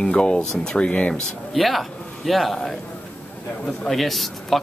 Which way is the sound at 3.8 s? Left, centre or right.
Centre.